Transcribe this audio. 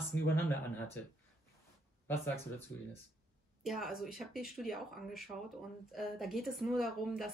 Übereinander anhatte. Was sagst du dazu, Ines? Ja, also ich habe die Studie auch angeschaut und da geht es nur darum, dass